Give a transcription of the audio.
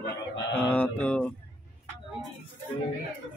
Wabarakatuh.